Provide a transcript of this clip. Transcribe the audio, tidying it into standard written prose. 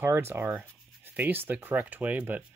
Cards are faced the correct way, but